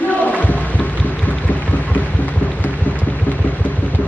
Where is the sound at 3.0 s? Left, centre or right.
Left.